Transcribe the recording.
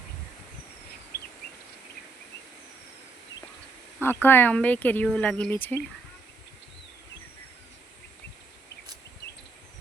આખા આંબે કેરીઓ લાગેલી છે.